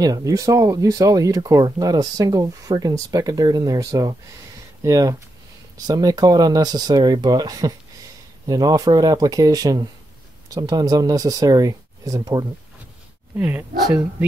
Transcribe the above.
You know, you saw the heater core, not a single freaking speck of dirt in there. So yeah, some may call it unnecessary, but in an off-road application, sometimes unnecessary is important. Alright, so the